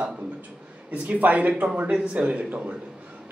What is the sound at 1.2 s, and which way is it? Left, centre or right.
A man's voice, right.